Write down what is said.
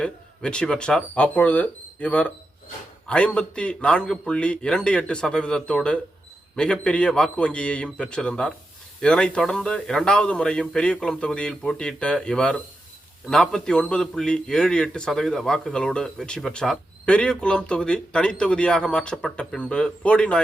வெற்றி பெற்றார். அப்பொழுது இவர் 54.28% மிகப்பெரிய வாக்கு வங்கியையும் பெற்றிருந்தார். இதனைத் தொடர்ந்து இரண்டாவது முறையும் பெரியகுளம் தொகுதியில் போட்டியிட்ட இவர் 49.78% வாக்குகளோடு வெற்றி பெற்றார். பெரியகுளம் தொகுதி தனித்தொகுதியாக மாற்றப்பட்ட பின்பு போடி.